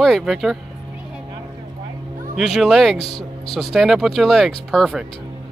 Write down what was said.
Wait, Victor. Use your legs. So stand up with your legs. Perfect.